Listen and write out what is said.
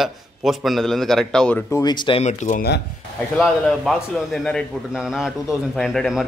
Post பண்ணதுலேருந்து கரெக்டாக ஒரு 2 வீக்ஸ் டைம் எடுத்துக்கோங்க. ஆக்சுவலாக அதில் பாக்ஸில் வந்து என்ன ரேட் போட்டிருந்தாங்கன்னா 2500 MRP.